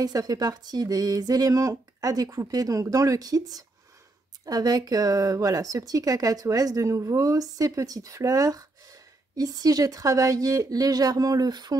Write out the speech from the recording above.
Ça fait partie des éléments à découper donc dans le kit avec voilà ce petit cacatoès de nouveau, ces petites fleurs. Ici, j'ai travaillé légèrement le fond.